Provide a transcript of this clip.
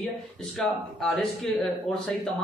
है। इसका RS के और सही तमाम।